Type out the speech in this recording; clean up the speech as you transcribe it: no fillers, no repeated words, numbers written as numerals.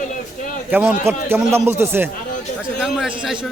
কেমন কেমন দাম বলতেছে?